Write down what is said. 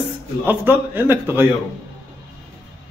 الأفضل انك تغيره.